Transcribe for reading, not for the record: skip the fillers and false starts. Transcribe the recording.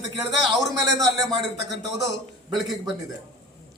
ಅಂತ ಕೇಳಿದೆ, ಅವ್ರ ಮೇಲೇನು ಹಲ್ಲೆ ಮಾಡಿರ್ತಕ್ಕಂಥದ್ದು ಬೆಳಕಿಗೆ ಬಂದಿದೆ.